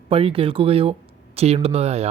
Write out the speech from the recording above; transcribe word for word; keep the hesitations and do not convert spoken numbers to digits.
പഴി കേൾക്കുകയോ ചെയ്യേണ്ടുന്നതായ.